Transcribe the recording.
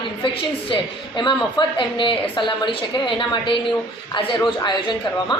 Infections છે એમાં મફત એમને સલાહ મળી શકે એના માટેનું આજે રોજ આયોજન કરવામાં.